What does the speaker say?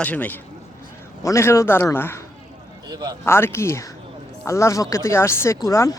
আসে নাই, অনেকেরও ধারণা আর কি আল্লাহর পক্ষ থেকে আসছে কোরআন।